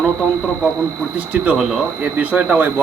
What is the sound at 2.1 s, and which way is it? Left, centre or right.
Speech, centre.